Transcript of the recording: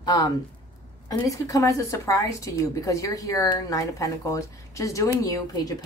And this could come as a surprise to you because you're here, Nine of Pentacles, just doing you, Page of